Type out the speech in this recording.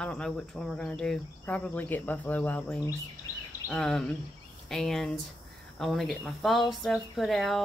I don't know which one we're going to do. Probably get Buffalo Wild Wings. And I want to get my fall stuff put out.